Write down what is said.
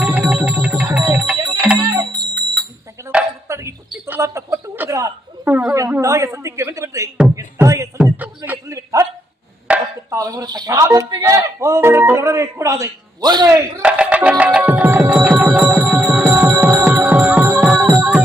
இந்த இளவரசி முத்தழகி குத்தி தொல்லாட்ட போட்டு விடுகிறார். என் தாயை சந்திக்க வேண்டும் என்று என் தாயை சந்தித்து உண்மையை சொல்லிவிட்டார். நமக்குத்தான் விவரத்தை போவதற்கு விடவே கூடாது. ஓடு.